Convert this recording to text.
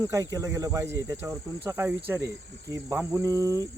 काय केलं गेलं पाहिजे, त्याच्यावर तुमचा काय विचार आहे की बांबूनी?